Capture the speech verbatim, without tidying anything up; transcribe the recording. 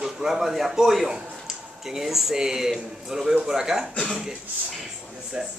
Los programas de apoyo, quien es, eh, no lo veo por acá.